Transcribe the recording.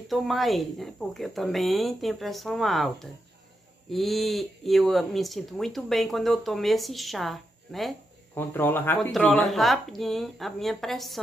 Tomar ele, né? Porque eu também tenho pressão alta. E eu me sinto muito bem quando eu tomo esse chá, né? Controla rapidinho, Controla né, vó? Rapidinho a minha pressão.